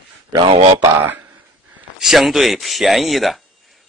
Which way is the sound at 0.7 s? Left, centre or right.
Right.